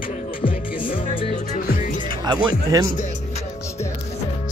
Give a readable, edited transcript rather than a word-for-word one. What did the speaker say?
I want him.